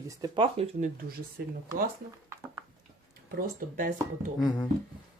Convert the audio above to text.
Їсти. Пахнуть вони дуже сильно класно. Просто безподобно. Угу.